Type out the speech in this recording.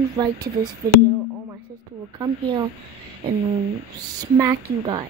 Right to this video, or my sister will come here and smack you guys.